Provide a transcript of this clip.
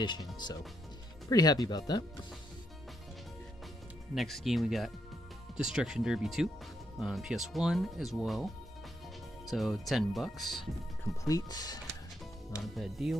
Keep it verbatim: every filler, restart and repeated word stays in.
So pretty happy about that. Next game we got Destruction Derby two on P S one as well. So ten bucks complete. Not a bad deal.